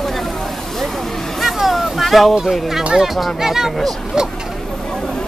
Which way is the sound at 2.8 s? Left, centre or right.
Centre.